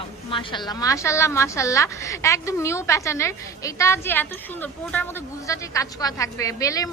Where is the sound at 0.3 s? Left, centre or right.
Centre.